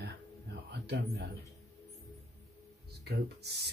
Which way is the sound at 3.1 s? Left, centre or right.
Right.